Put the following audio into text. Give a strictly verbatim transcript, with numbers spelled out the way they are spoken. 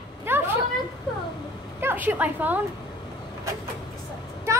Don't shoot, don't shoot my phone. Don't.